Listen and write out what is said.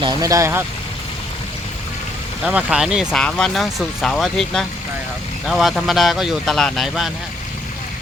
ไหนไม่ได้ครับ แล้วมาขายนี่3 วันนะศุกร์เสาร์อาทิตย์นะ ใช่ครับ แล้ววันธรรมดาก็อยู่ตลาดไหนบ้านฮะ